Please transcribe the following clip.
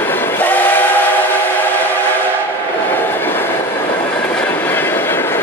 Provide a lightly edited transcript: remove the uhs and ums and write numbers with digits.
(no speech)